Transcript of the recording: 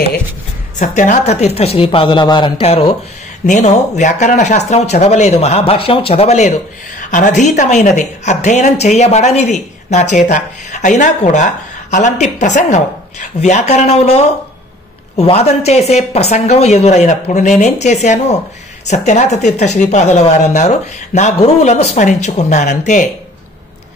సత్యనాథ తీర్థ శ్రీపాదుల వారు అంటారు, నేను వ్యాకరణ శాస్త్రం చదవలేదు, మహాభాష్యం చదవలేదు, అనధీతమైనది, అధ్యయనం చేయబడనిది నా చేత. అయినా కూడా అలాంటి ప్రసంగం, వ్యాకరణంలో వాదం చేసే ప్రసంగం ఎదురైనప్పుడు నేనేం చేశాను? సత్యనాథ తీర్థ శ్రీపాదుల వారు అన్నారు, నా గురువులను స్మరించుకున్నానంతే.